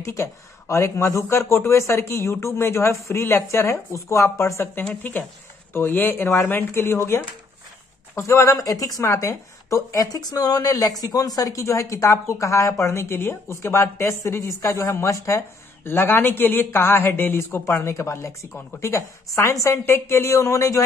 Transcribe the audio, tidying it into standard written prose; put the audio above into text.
ठीक है। और एक मधुकर कोटवे सर की यूट्यूब में जो है फ्री लेक्चर है, उसको आप पढ़ सकते हैं, ठीक है। तो ये एनवायरमेंट के लिए हो गया। उसके बाद हम एथिक्स में आते हैं। तो एथिक्स में उन्होंने लेक्सिकॉन सर की जो है किताब को कहा है पढ़ने के लिए। उसके बाद टेस्ट सीरीज इसका जो है मस्ट है लगाने के लिए कहा है डेली इसको पढ़ने के बाद लेक्सिकॉन को, ठीक है। Science and take के लिए उन्होंने जो है